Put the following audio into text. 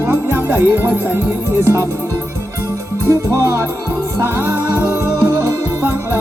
ลำยามใดหัวใจสั่น คือทอดสาวฟังแล้